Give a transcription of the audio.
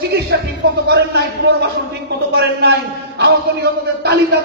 চিকিৎসা ঠিক মতো করেন নাই, পুনর্বাসন ঠিক মতো করেন নাই, আহত নিহতদের তালিকা।